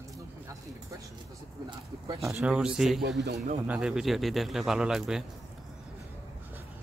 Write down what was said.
আশা করছি আপনাদের ভিডিওটি দেখলে ভালো লাগবে।